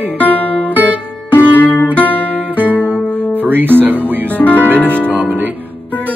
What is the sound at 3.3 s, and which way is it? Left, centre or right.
Speech, right.